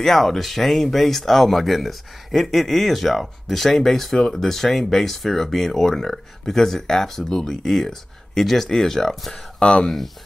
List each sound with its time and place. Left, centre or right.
0.0 s speech: centre
9.6 s speech: left
9.8 s speech: centre